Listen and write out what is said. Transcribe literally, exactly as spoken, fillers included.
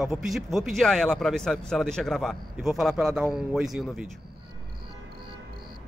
Eu vou pedir, vou pedir a ela pra ver se ela, se ela deixa gravar. E vou falar pra ela dar um oizinho no vídeo.